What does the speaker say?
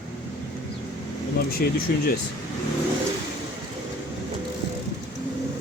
Buna bir şey düşüneceğiz.